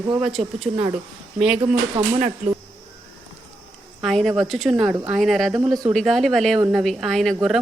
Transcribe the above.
యెహోవా చెప్పుచున్నాడు. మేఘములు కమ్మునట్లు ఆయన వచ్చుచున్నాడు. ఆయన రథములు సుడిగాలి వలె ఉన్నవి. ఆయన.